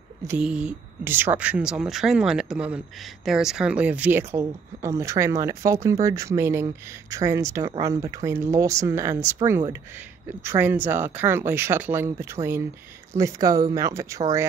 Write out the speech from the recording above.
The disruptions on the train line at the moment. There is currently a vehicle on the train line at Faulconbridge, meaning trains don't run between Lawson and Springwood. Trains are currently shuttling between Lithgow, Mount Victoria,